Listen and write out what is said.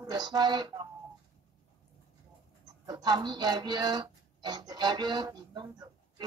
That's why the tummy area and the area below the.